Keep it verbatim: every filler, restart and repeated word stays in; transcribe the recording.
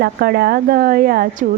લાકડા ગયા.